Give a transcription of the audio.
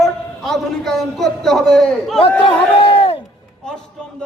আধুনিকায়ন করতে হবে। করতে হবে। অষ্টম।